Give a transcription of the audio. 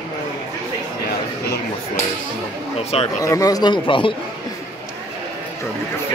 Yeah, a little more flair. Oh, sorry about that. Oh, no, it's no problem. Trying to get the.